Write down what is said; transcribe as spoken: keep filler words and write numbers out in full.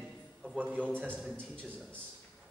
Of what the Old Testament teaches us.